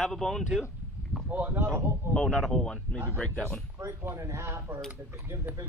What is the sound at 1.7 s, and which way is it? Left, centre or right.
Speech, right.